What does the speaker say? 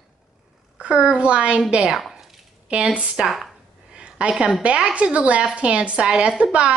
Curved line down and stop. I come back to the left-hand side at the bottom.